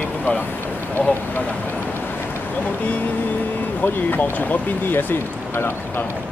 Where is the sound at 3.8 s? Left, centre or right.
Left.